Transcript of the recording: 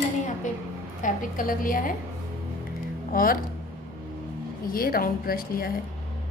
मैंने यहाँ पे फैब्रिक कलर लिया है और ये राउंड ब्रश लिया है।